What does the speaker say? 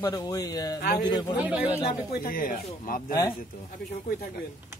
ওই নদীর ওই পর্যন্ত। মাপ দেওয়া হয়েছে তো। আপনি কই থাকবেন?